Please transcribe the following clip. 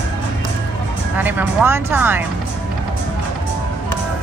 Not even one time.